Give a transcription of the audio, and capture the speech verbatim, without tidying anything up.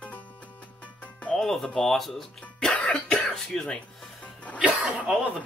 All of the bosses, excuse me, all of the